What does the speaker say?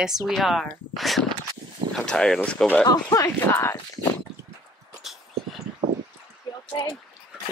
Yes, we are. I'm tired. Let's go back. Oh my gosh. You okay?